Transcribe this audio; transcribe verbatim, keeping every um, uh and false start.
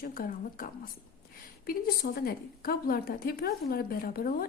Qaranlıq qalmasın. Birinci sualda nə deyir? Qablarda temperaturları bərabər olan.